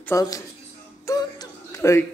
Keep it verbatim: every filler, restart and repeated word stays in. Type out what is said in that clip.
Like.